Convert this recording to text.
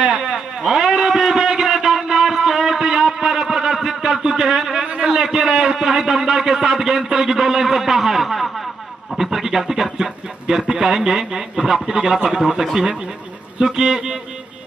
और विवेक ने दमदार शॉट यहाँ पर प्रदर्शित कर चुके हैं, लेकिन उतना ही दमदार के साथ गेंद चलेगी गोल लाइन से बाहर। आप इस तरह की गलती करेंगे तो फिर आपके लिए गलत साबित हो सकती है, क्योंकि।